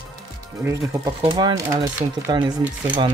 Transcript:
różnych opakowań, ale są totalnie zmiksowane.